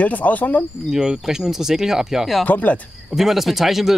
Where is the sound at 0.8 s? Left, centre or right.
Centre.